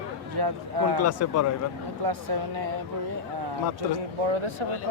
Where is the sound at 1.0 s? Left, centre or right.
Left.